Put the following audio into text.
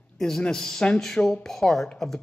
is an essential part of the